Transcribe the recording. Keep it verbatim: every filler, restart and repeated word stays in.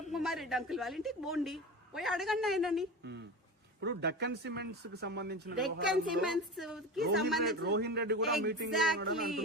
Kumar Reddy uncle వాళ్ళ ఇంటికి పోండి, పోయి అడగండి ఆయనని. ఉమ్. ఇప్పుడు డక్కన్ సిమెంట్స్ కి సంబంధించిన డెక్కన్ సిమెంట్స్ కి రోహిన్ రెడ్డి- సంబంధించి రోహిన్ రెడ్డి కూడా మీటింగ్ లో ఉన్నాడని. ఎగ్జాక్ట్లీ.